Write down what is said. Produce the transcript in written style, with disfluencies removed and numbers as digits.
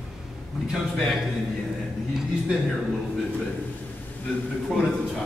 He comes back to Indiana, and he's been here a little bit, but the quote at the top.